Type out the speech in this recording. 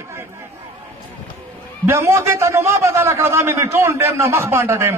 بیا مو دې ته نوما بدله کړه، دا مې میټون ډیم نه مخ بانډه ډیم.